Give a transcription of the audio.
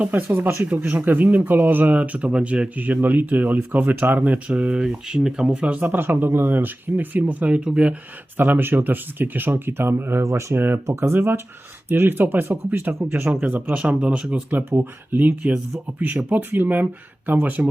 Państwo zobaczyć tą kieszonkę w innym kolorze, czy to będzie jakiś jednolity, oliwkowy, czarny, czy jakiś inny kamuflaż. Zapraszam do oglądania naszych innych filmów na YouTubie. Staramy się te wszystkie kieszonki tam właśnie pokazywać. Jeżeli chcą Państwo kupić taką kieszonkę, zapraszam do naszego sklepu. Link jest w opisie pod filmem. Tam właśnie